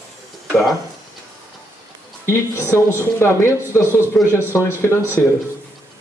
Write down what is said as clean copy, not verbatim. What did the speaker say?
Tá? E que são os fundamentos das suas projeções financeiras.